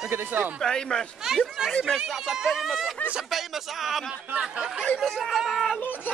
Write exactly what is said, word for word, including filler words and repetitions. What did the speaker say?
Look at this arm. You're famous! You're famous! That's a famous, that's a famous arm! A famous arm! Look.